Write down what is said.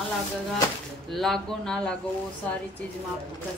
लागेगा, लागो ना लागो, वो सारी चीज मैं आपको।